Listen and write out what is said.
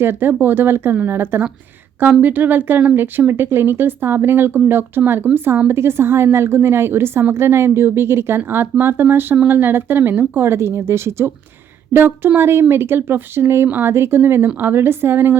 ചേർത്ത് ബോധവൽക്കരണം നടത്തണം. കമ്പ്യൂട്ടർവൽക്കരണം ലക്ഷ്യമിട്ട് ക്ലിനിക്കൽ സ്ഥാപനങ്ങൾക്കും ഡോക്ടർമാർക്കും സാമ്പത്തിക സഹായം നൽകുന്നതിനായി ഒരു സമഗ്ര നയം രൂപീകരിക്കാൻ ആത്മാർത്ഥമായ ശ്രമങ്ങൾ നടത്തണമെന്നും കോടതി നിർദ്ദേശിച്ചു. ഡോക്ടർമാരെയും മെഡിക്കൽ പ്രൊഫഷണലെയും ആദരിക്കുന്നുവെന്നും അവരുടെ സേവനങ്ങൾ